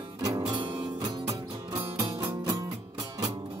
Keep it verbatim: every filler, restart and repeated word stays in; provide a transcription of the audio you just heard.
(no speech)